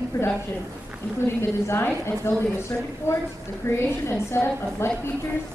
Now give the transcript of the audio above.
Production, including the design and building of circuit boards, the creation and setup of light features,